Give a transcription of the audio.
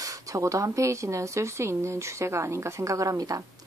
적어도 한 페이지는 쓸 수 있는 주제가 아닌가 생각을 합니다.